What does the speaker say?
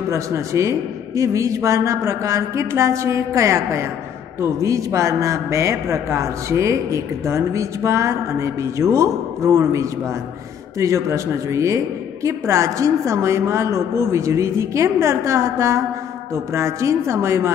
પ્રશ્ન છે કે વીજભારના પ્રકાર કેટલા છે, કયા કયા? તો વીજભારના બે પ્રકાર છે, એક ધન વીજભાર અને બીજું ઋણ વીજભાર. ત્રીજો પ્રશ્ન જોઈએ કે પ્રાચીન સમયમાં લોકો વીજળીથી કેમ ડરતા હતા? તો પ્રાચીન સમયમાં